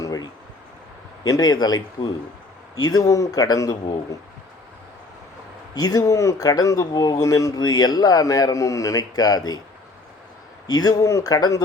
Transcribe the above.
வழி. இன்றைய தலைப்பு, இதுவும் கடந்து போகும். இதுவும் கடந்து போகும் என்று எல்லா நேரமும் நினைக்காதே. இதுவும் கடந்து.